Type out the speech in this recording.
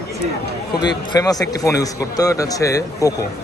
খুবই ফেমাস একটি phone use করতো, এটা হচ্ছে পোকো।